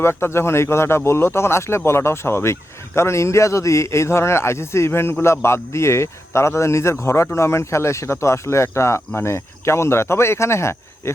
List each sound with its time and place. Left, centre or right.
0.0 s speech: left